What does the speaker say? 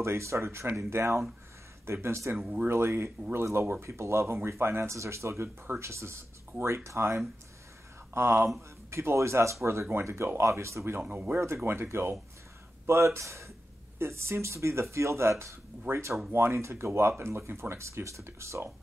They started trending down. They've been staying really, really low where people love them. Refinances are still good. Purchases, great time. People always ask where they're going to go. Obviously, we don't know where they're going to go, but it seems to be the feel that rates are wanting to go up and looking for an excuse to do so.